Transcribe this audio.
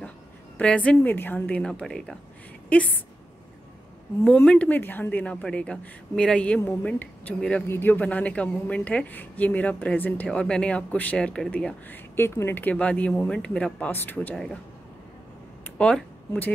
Present में ध्यान देना पड़ेगा, इस मोमेंट में ध्यान देना पड़ेगा। मेरा ये मोमेंट, जो मेरा वीडियो बनाने का मोमेंट है, ये मेरा प्रेजेंट है और मैंने आपको शेयर कर दिया। 1 मिनट के बाद ये मोमेंट मेरा पास्ट हो जाएगा और मुझे।